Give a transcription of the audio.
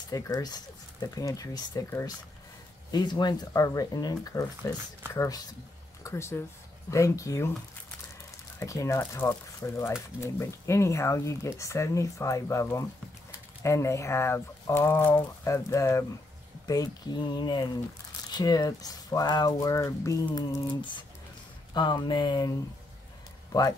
Stickers, the pantry stickers. These ones are written in cursive. Thank you. I cannot talk for the life of me, but anyhow, you get 75 of them, and they have all of the baking and chips, flour, beans, almond, black.